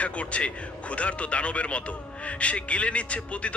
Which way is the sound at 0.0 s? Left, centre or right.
Left.